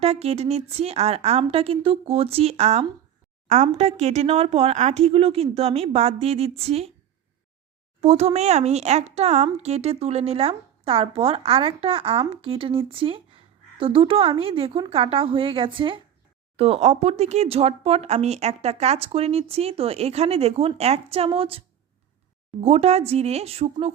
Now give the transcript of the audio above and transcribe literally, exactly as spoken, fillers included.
কেটে নিচ্ছি, আর আমটা কিন্তু কচি আম। আমটা কেটে নেওয়ার পর আঠিগুলো কিন্তু আমি বাদ দিয়ে দিচ্ছি। প্রথমে আমি একটা আম কেটে তুলে নিলাম, তারপর আর একটা আম কেটে নিচ্ছি। তো দুটো আমি দেখুন কাটা হয়ে গেছে। তো অপরদিকে ঝটপট আমি একটা কাজ করে নিচ্ছি। তো এখানে দেখুন এক চামচ গোটা জিরে শুকনো।